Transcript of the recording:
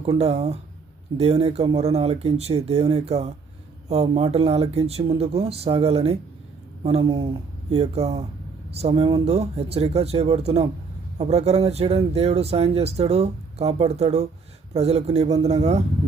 కాకుండా దేవుని యొక్క మొరను ఆలకించి, దేవుని యొక్క మాటలను ఆలకించి ముందుకు సాగాలని మనము ఈ యొక్క సమయమందు హెచ్చరిక చేయబడుతున్నాం. ఆ ప్రకారంగా చేయడానికి దేవుడు సాయం చేస్తాడు, కాపాడుతాడు, ప్రజలకు నిబంధనగా.